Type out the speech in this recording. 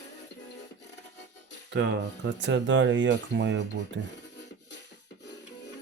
Так, а це далі як має бути?